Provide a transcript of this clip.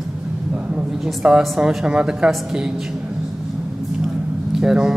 Uma videoinstalação chamada Cascade, que era